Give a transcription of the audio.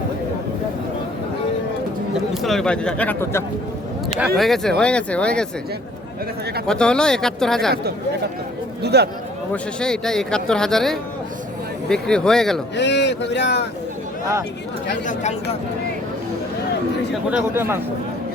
হয়ে গেছে, হয়ে গেছে, হয়ে গেছে। কত হলো? 71,000। দুধাত। অবশেষে এটা 71,000-এ বিক্রি হয়ে গেল। গোটা গোটা মাংস।